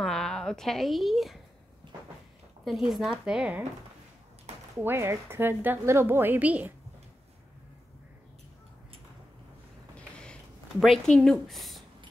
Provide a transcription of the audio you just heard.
Okay. Then he's not there. Where could that little boy be? Breaking news.